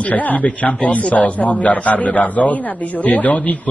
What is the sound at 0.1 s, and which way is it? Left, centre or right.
A man's voice, left.